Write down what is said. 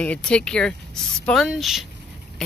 You take your sponge.